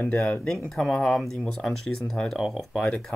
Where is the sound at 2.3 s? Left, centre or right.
Centre.